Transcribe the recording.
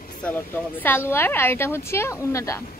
সালোয়ারটা হবে। সালোয়ার, আর এটা হচ্ছে ওড়নাটা।